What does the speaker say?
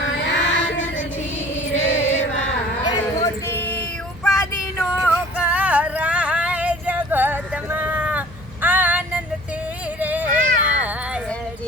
આનંદથી રેવાય. એ ખોટી ઉપાધિ નો કરાય, જગતમાં આનંદથી રેવાય.